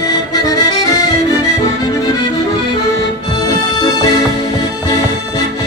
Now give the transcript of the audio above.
(no speech)